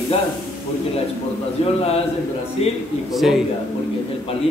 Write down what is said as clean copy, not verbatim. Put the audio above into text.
Porque la exportación la hace Brasil y Colombia, porque el palito.